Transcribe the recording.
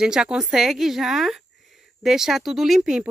A gente já consegue já deixar tudo limpinho.